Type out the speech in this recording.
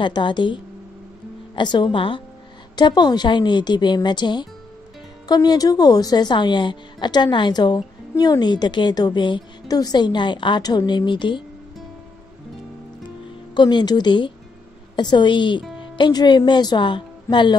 တ်သွားသည်။အစိုးမှာဓာတ်ပုံရိုက်နေသည်ပင်မထင်။ကိုမြင့်ထူးကိုဆွဲဆောင်ရန်အတတ်နိုင်ဆုံးညှို့နေတကဲ့သို့ပင် သူ့စိတ်၌အားထုတ်နေမိသည်။ကိုမြင့်ထူးသည် အစိုးဤအိန္ဒြေမဲ့စွာမက်